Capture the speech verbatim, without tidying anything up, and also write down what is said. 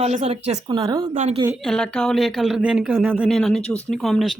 వాళ్ళు సెలెక్ట్ చేసుకున్నారు. దానికి ఎలా కావాలి, ఏ కలర్ దేనికి అనేది నేను అన్ని చూసుకుని కాంబినేషన్.